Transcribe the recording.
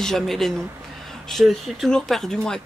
Jamais les noms. Je suis toujours perdue moi.